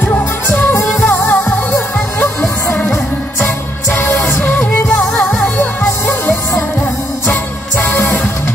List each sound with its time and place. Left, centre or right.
0.1 s music: left
1.0 s music: left
4.4 s music: left